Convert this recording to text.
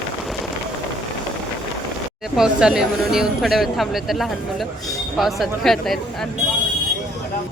पाऊस चालू आहे म्हणून येऊन थोड्या वेळ थांबलोय, तर लहान मुलं पावसात खेळत आहेत. आणि.